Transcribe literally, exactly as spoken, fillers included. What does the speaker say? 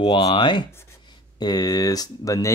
Y is the